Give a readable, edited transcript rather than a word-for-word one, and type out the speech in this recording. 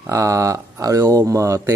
Audio MT.